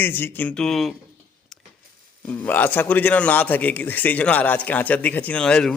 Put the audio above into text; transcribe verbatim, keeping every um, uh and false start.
দিয়েছি, কিন্তু আশা করি যেন না থাকে, সেই জন্য আর আজকে আচার দিয়ে খাচ্ছি না, নাহলে।